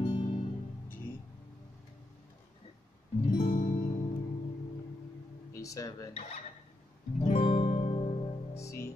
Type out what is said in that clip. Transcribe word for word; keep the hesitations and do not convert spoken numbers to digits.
G, A seven, C.